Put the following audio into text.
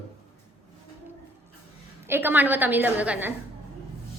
एका मांडवात आम्ही लग्न करणार.